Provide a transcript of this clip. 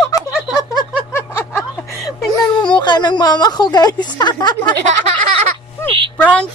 Tingnan mo mukha ng mama ko, guys. Prank.